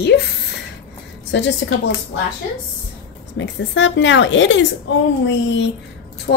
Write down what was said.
So just a couple of splashes. Let's mix this up. Now it is only